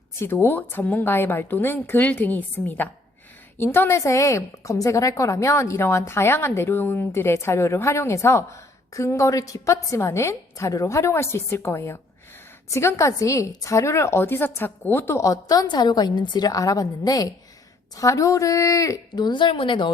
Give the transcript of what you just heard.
지도, 전문가의 말 또는 글 등이 있습니다. 인터넷에 검색을 할 거라면 이러한 다양한 내용들의 자료를 활용해서 근거를 뒷받침하는 자료를 활용할 수 있을 거예요. 지금까지 자료를 어디서 찾고 또 어떤 자료가 있는지를 알아봤는데 자료를 논설문에 넣을